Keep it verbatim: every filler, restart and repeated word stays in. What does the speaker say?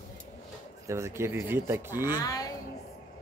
Temos aqui a Vivi tá aqui.